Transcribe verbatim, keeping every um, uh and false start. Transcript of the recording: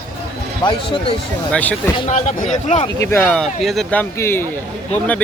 বাইশশো তেইশশো। বাইশশো তেইশ। কি কি আহ, পেঁয়াজের দাম কি কম না?